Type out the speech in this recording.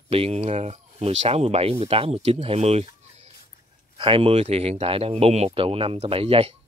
Biện 16, 17, 18, 19, 20. 20 thì hiện tại đang bung một trụ 5 tới 7 giây.